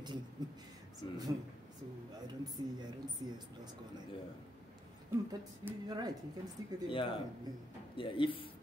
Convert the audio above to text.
So I don't see a low scoreline. But you're right. You can stick with your opinion. Yeah, if.